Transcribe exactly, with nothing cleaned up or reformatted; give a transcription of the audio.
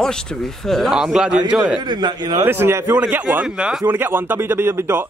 Nice, to be fair. I'm glad you enjoy it. Good in that, you know. Listen, yeah, if you want to get one, that. if you want to get one, w w w dot.